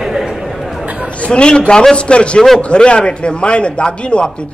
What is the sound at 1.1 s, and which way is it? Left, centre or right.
A man's voice, left.